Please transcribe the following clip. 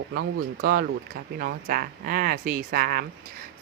น้องหวึงก็หลุดค่ะพี่น้องจ๋า43